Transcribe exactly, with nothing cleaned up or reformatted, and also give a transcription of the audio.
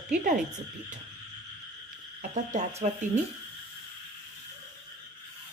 डाळीचं पीठ. आता त्याच वाटीने.